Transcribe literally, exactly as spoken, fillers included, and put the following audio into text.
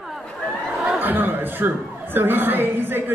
I know, it's true. So he say he said good.